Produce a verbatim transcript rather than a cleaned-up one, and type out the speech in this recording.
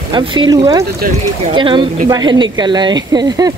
अब फील हुआ कि हम बाहर निकल आए।